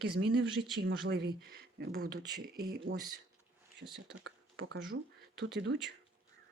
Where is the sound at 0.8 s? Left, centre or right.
Right.